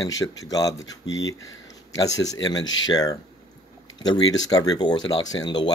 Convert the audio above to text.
Kinship to God that we, as His image, share. The rediscovery of Orthodoxy in the